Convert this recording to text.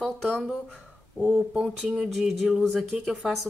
Faltando o pontinho de luz aqui, que eu faço.